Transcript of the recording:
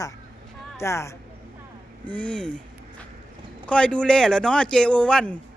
จ้า นี่ คอยดูแลแล้วเนาะ JO1